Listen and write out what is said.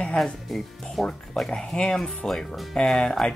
It has a pork, like a ham flavor, and I